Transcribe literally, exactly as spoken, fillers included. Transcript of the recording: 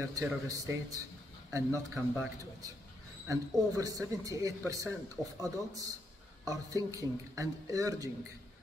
Terrorist state and not come back to it. And over seventy-eight percent of adults are thinking and urging.